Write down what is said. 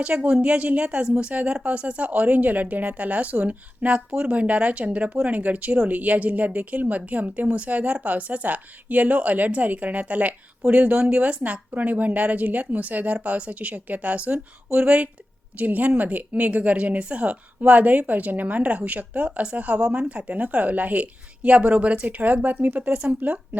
गोंदिया जिल्ह्यात आज मुसळधार पावसाचा ऑरेंज अलर्ट देण्यात आला असून नागपूर, भंडारा, चंद्रपूर आणि गडचिरोली या जिल्ह्यात देखील मध्यम ते मुसळधार पावसाचा येलो अलर्ट जारी करण्यात आलाय. पुढील 2 दिवस नागपूर आणि भंडारा जिल्ह्यात मुसळधार पावसाची शक्यता असून उर्वरित जिल्ह्यांमध्ये मेघगर्जनेसह वादळी पर्जन्यमान राहू शकतं, असं हवामान खात्यानं कळवलं आहे. याबरोबरच हे ठळक बातमीपत्र संपलं.